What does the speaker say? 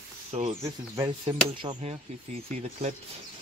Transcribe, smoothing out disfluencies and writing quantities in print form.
So this is very simple job here. You see the clips.